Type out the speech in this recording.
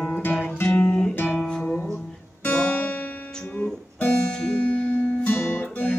And 3 and 4, 1, 2 and 3, 4 and.